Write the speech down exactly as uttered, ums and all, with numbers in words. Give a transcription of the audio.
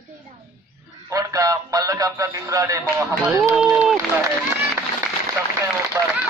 उनका मल्लखंब का तीसरा डेमो हमारे सामने हो चुका है। सबसे ऊपर।